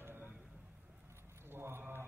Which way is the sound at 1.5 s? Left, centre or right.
Right.